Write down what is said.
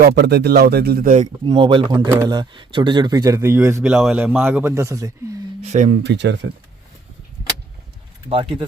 वापरता येतील, लावता येतील. तिथं मोबाईल फोन ठेवायला छोटे छोटे फीचर आहेत, USB लावायला. मागं पण तसंच आहे, सेम फीचर्स आहेत. बाकी तर.